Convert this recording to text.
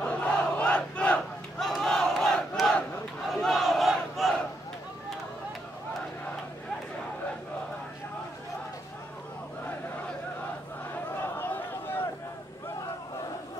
الله أكبر، الله أكبر، الله أكبر.